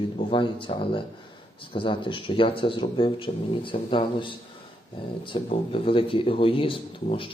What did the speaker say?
Відбувається, але сказати, що я це зробив, чи мені це вдалося, це був би великий егоїзм, тому що.